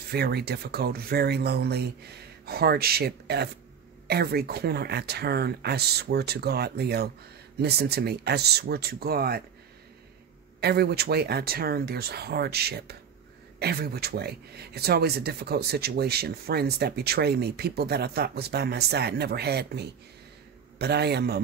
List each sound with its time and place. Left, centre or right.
0.1 s speech: right
10.6 s a man's voice: right